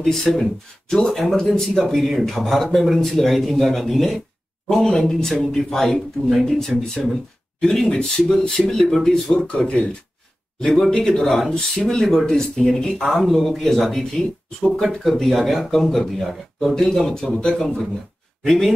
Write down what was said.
77 जो इमरजेंसी का पीरियड था, भारत में इमरजेंसी लगाई थी इंदिरा गांधी ने, from 1975 to 1977, during which civil liberties were curtailed. Liberty के दौरान जो सिविल लिबर्टीज थी, यानी कि आम लोगों की आजादी थी, उसको कट कर दिया गया, कम कर दिया गया। कर्टेल का मतलब होता है कम करना। रिमेन।